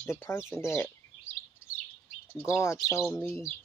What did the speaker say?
The person that God told me.